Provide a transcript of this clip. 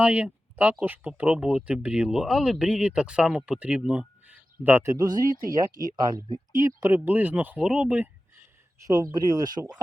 Також попробувати брілу. Але брілі так само потрібно дати дозріти, як і альбі. І приблизно хвороби, що в бріли, що в